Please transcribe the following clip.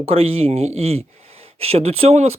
Україні і ще до цього у нас.